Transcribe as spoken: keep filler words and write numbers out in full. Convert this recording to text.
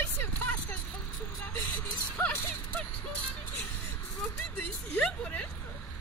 Se baška čura i šaj pa čura. Zbog da isjebo nešto.